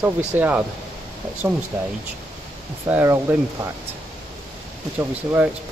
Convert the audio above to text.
It's obviously had, at some stage, a fair old impact, which obviously where it's